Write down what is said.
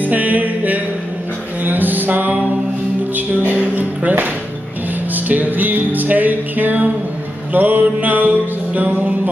Head in a song that you regret. Still you take him, Lord knows I don't.